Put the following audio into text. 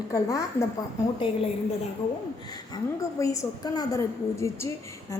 தான் அந்த மூட்டைகளை இருந்ததாகவும், அங்கே போய் சொக்கநாதரை பூஜித்து.